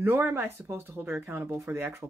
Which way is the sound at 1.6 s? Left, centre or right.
Right.